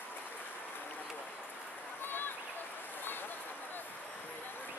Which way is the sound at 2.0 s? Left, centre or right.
Left.